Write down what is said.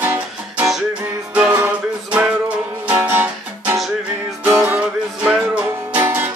Живі, здорові, з миром, живі, здорові, з миром.